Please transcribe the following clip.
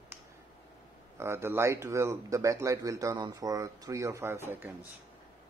The backlight will turn on for 3 or 5 seconds.